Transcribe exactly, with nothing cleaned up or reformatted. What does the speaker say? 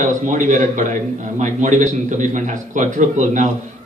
I was motivated, but I, uh, my motivation and commitment has quadrupled now.